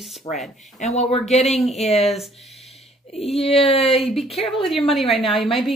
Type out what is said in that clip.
Spread. And what we're getting is, yeah, be careful with your money right now. You might be